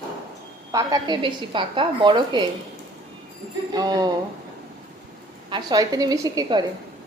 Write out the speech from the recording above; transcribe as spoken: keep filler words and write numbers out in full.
পাকা কে বেশি পাকা? বড় কে? ও, আর শয়তানি বেশি কে করে?